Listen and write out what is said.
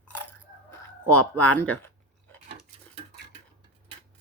กรอบหวานจ้ะ